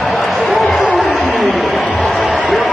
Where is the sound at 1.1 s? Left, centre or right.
Centre.